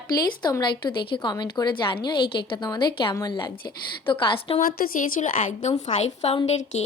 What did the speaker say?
Please তোমরা একটু দেখে কমেন্ট করে জানিও এই কেকটা তোমাদের কেমন লাগছে। তো কাস্টমার তো চেয়েছিল একদম 5 পাউন্ডের কেক।